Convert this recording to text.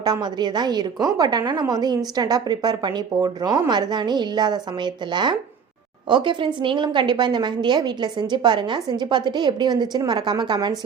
மாதிரியே தான் இருக்கும். பட் ஆனால் நம்ம வந்து இன்ஸ்டண்ட்டாக ப்ரிப்பேர் பண்ணி போடுறோம் மருதாணி இல்லாத சமயத்தில். ஓகே ஃப்ரெண்ட்ஸ், நீங்களும் கண்டிப்பாக இந்த மெஹந்தியை வீட்டில் செஞ்சு பாருங்கள். செஞ்சு பார்த்துட்டு எப்படி வந்துச்சுன்னு மறக்காமல் கமெண்ட்ஸில்.